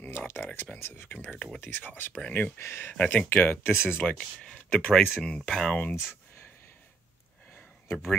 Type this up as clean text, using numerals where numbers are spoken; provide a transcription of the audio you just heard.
Not that expensive compared to what these cost brand new. I think this is like the price in pounds. They're